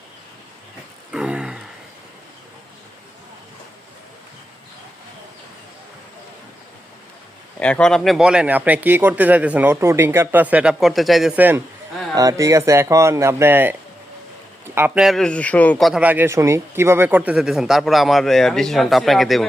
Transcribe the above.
এখন আপনি বলেন, আপনি কি করতে চাইতেছেন? অটো ডিঙ্কারটা সেট আপ করতে চাইতেছেন? হ্যাঁ। ঠিক আছে। এখন আপনি আপনার কথাটা আগে শুনি, কিভাবে করতে চাইতেছেন, তারপরে আমার ডিসিশনটা আপনাকে দেব।